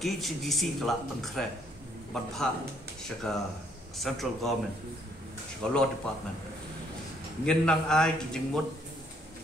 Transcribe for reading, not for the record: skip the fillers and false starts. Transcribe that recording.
KHADC ka la pynkhreh ban phah sha ka central government, sha ka law department. Ngin nang ai ki jingmut.